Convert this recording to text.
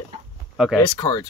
Okay. This card's